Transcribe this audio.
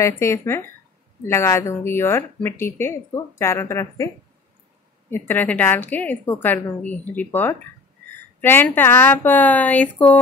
से इसमें लगा दूंगी और मिट्टी से इसको चारों तरफ से इस तरह से डाल के इसको कर दूंगी रिपोर्ट। फ्रेंड्स, आप इसको